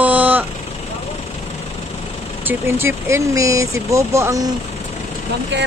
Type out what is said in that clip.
Chip in, chip in me. Si Bobo ang Bangkero.